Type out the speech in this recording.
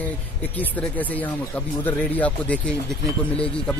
कि किस तरीके से यहाँ कभी उधर रेहड़ी आपको दिखने को मिलेगी, कभी।